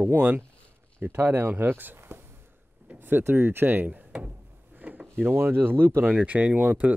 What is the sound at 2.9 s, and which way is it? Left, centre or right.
Speech, right.